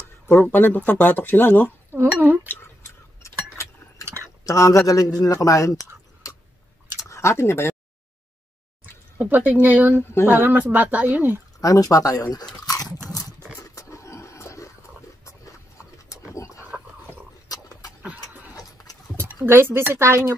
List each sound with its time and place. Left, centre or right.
0.0 s speech: left
4.0 s a sound: right
4.5 s speech: left
9.2 s speech: right
11.6 s speech: left
12.6 s chewing: left
13.6 s vehicle: left
16.1 s wild animals: left
17.5 s dog: left
18.0 s a sound: right
18.5 s a sound: left
19.4 s speech: right